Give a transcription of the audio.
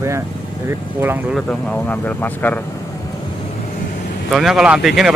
Ya, jadi pulang dulu tuh mau ngambil masker. Soalnya kalau antigen nggak.